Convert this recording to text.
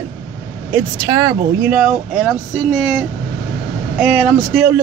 It's terrible, you know? And I'm sitting there and I'm still looking.